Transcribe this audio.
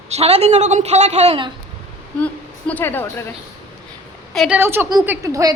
সারাদিন ওরকম খেলা খেলে না। মুছাই দাও ওটারে, এটারও চোখ মুখ একটু ধুয়ে।